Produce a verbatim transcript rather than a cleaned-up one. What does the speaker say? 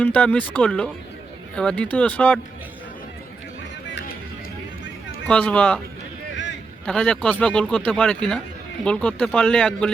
টিমটা মিস করলো। এবার দ্বিতীয় শট কসবা, দেখা যাক কসবা গোল করতে পারে কিনা। গোল করতে পারলে এক গোলে।